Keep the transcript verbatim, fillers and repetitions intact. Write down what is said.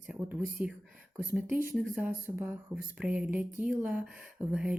От в усіх косметичних засобах, в спреях для тіла, в.